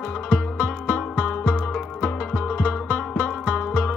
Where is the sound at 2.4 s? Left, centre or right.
Left.